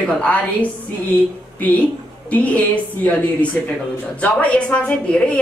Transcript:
RECEPTACLE receptacle हुन्छ। जब यसमा चाहिँ धेरै।